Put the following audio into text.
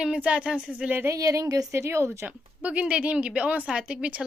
Zaten sizlere yarın gösteriyor olacağım. Bugün dediğim gibi 10 saatlik bir çalışma.